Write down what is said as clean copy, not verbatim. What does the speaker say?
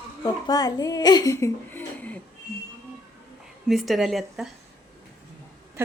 पप्पा आले, मिस्टर आले आत्ता.